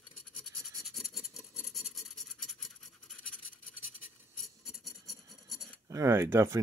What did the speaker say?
All right, definitely.